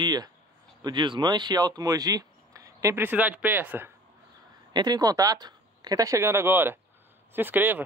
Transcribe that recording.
Dia do Desmanche Auto Mogi. Quem precisar de peça, entre em contato. Quem tá chegando agora, se inscreva.